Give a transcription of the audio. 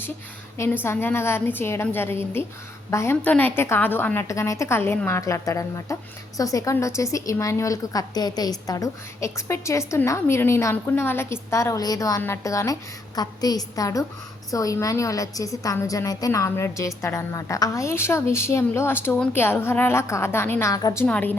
నేను సంజన గారిని చేయడం జరిగింది, భయంతోనైతే కాదు అన్నట్టుగానైతే కళ్యాణ్ మాట్లాడతాడనమాట. సో సెకండ్ వచ్చేసి ఇమాన్యుయల్కు కత్తి అయితే ఇస్తాడు. ఎక్స్పెక్ట్ చేస్తున్నా మీరు నేను అనుకున్న వాళ్ళకి ఇస్తారో లేదో అన్నట్టుగానే కత్తి ఇస్తాడు. సో ఇమాన్యుయల్ వచ్చేసి తనుజన్ అయితే నామినేట్ చేస్తాడనమాట. ఆయేషా విషయంలో ఆ స్టోన్కి అర్హురాలా కాదా అని నాగార్జున అడిగిన.